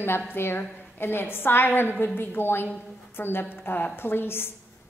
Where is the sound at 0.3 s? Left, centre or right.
Left.